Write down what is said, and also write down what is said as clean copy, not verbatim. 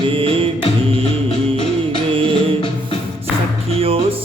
ધીરે. સખીઓ.